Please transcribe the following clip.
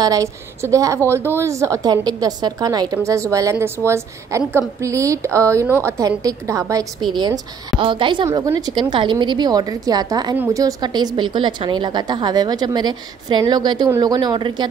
Rice. So they have all those authentic Dastarkhan items as well, and this was an complete authentic dhaba experience. Guys, हम लोगों ने chicken काली मिरी भी order किया था and मुझे उसका टेस्ट बिल्कुल अच्छा नहीं लगा था। हावेवर जब मेरे फ्रेंड लोग गए थे उन लोगों ने ऑर्डर किया।